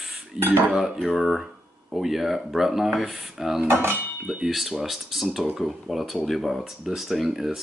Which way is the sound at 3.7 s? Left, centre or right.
Right.